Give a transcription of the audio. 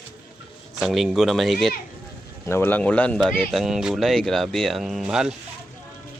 Isang linggo na mahigit na walang ulan, bakit ang gulay? Grabe ang mahal.